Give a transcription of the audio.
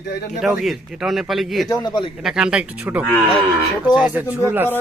এটাও গির, এটাও নেপালি গির। এটাও নেপালি গির। এটা কানটা একটু ছোট। হ্যাঁ, ছোট আছে আচ্ছা, এটা কিন্তু ঝুল আছে।